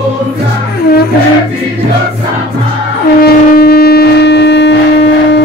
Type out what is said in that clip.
(no speech)